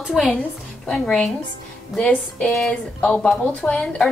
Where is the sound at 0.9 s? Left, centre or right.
Centre.